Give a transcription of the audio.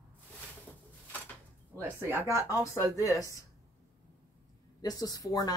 Let's see. I got also this. This was $4.99.